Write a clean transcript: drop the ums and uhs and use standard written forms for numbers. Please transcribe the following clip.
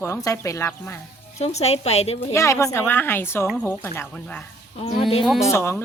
ของใส่ไปรับมา สงสัยไปเด้อบ่เห็น ยายเพิ่นก็ว่าให้26กันดาวเพิ่นว่า อ๋อเด็กบอก 62